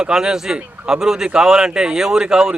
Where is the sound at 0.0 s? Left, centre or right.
Centre.